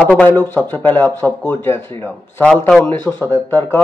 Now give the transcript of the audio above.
तो भाई लोग, सबसे पहले आप सबको जय श्री राम। साल था 1977 का।